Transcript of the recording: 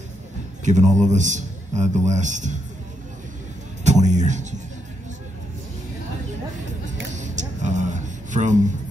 Given all of us the last 20 years. From